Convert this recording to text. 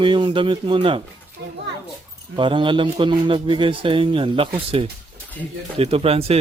Yung damit mo na. Parang alam ko nung nagbigay sa inyo yan. Lakos eh. Tito Francis.